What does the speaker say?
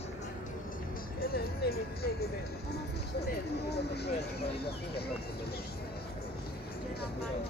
Ondan sonra işte bugün doğum günü. Ceren ben.